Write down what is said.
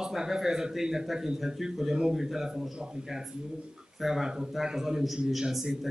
Azt már befejezett ténynek tekinthetjük, hogy a mobiltelefonos applikációk felváltották az anyósülésen szétterjedő.